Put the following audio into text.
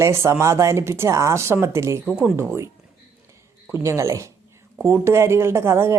സമാധാനിപ്പിച്ച് ആശ്രമത്തിലേക്ക് കൊണ്ടുപോയി. കുഞ്ഞുങ്ങളെ, കൂട്ടുകാരികളുടെ കഥ.